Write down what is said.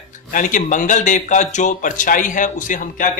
यानी कि मंगल देव का जो परछाई है उसे हम क्या